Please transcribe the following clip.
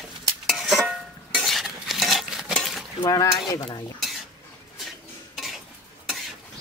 बड़ा।